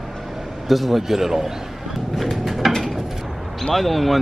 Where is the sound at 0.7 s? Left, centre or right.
Centre.